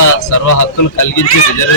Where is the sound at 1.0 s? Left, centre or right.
Left.